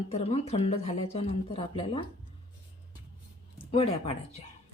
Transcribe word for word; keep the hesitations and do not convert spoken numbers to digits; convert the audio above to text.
तर मग थंड झाल्याच्या नंतर आपल्याला वड्या पाडायच्या.